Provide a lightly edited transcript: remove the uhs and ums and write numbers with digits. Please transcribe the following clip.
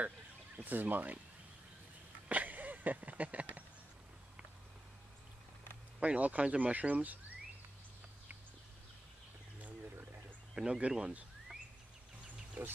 This is mine. Find all kinds of mushrooms, None that are edible. But no good ones.